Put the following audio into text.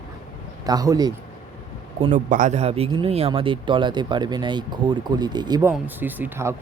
তাহলে কোনো বাধা বিঘ্নই আমাদের টলাতে পারবে না এই ঘোর কলিতে। এবং শ্রী শ্রী ঠাকুর।